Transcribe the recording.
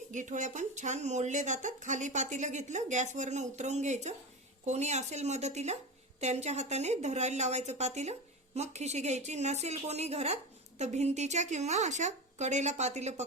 गिठोळ्या पण छान मोडले जातात. खाली पातेलं घेतलं, गॅसवरनं उतरवून घ्यायचं. कोणी असेल मदतीला त्यांच्या हाताने धरायला लावायचं पातेलं, मग खिशी घ्यायची. नसेल कोणी घरात तर भिंतीच्या किंवा अशा कडेला पातेलं.